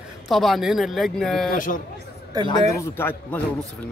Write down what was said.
طبعا هنا اللجنة 12، أنا عندي الرز بتاعي 12.5%.